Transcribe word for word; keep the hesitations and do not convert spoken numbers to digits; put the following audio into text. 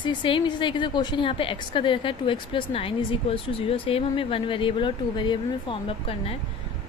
Same इसी तरीके से क्वेश्चन यहाँ पे x का दे रखा है two x plus nine is equals to zero. Same हमें वन वेरिएबल और टू वेरिएबल में फॉर्म अप करना है।